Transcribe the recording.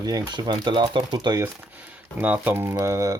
Większy wentylator. Tutaj jest na tą